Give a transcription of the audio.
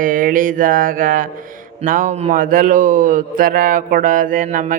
ಹೇಳಿದಾಗ ನಾವು ಮೊದಲು ಉತ್ತರ ಕೊಡೋದೇ ನಮಗೆ.